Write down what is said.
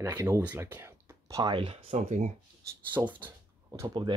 And I can always like pile something soft on top of the